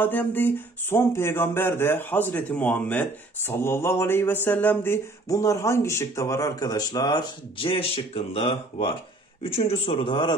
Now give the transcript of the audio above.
Adem'di. Son peygamber de Hazreti Muhammed sallallahu aleyhi ve sellem'di. Bunlar hangi şıkta var arkadaşlar? C şıkkında var. Üçüncü soruda.